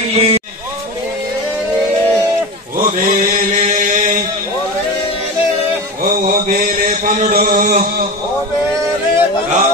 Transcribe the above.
ಓ ಬೇಲೆ ಓ ಬೇಲೆ ಪನುಡು.